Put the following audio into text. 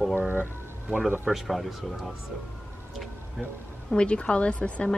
For one of the first projects for the house. So, yeah. Would you call this a semi?